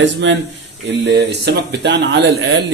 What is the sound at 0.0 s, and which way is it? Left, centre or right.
Speech, right.